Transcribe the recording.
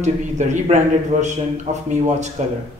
To be the rebranded version of MiWatch Color.